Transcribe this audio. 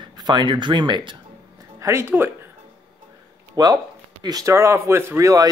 Find your dream mate. How do you do it? Well, you start off with realizing